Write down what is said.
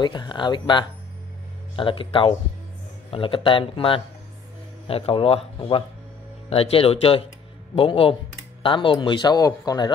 AX3 là cái cầu, là cái tem Luxman, cầu loa vân vân. Là chế độ chơi 4 ôm, 8 ôm, 16 ôm. Con này rất.